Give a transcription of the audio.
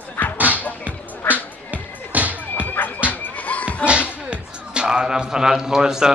Adam van Altenholster.